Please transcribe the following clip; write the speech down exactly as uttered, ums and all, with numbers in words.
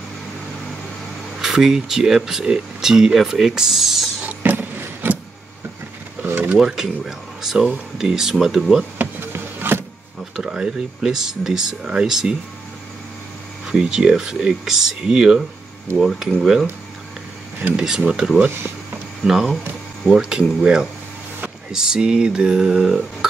V G F X uh, working well. So this motherboard, after I replace this I C, V G F X here working well, and this motherboard now working well. I see the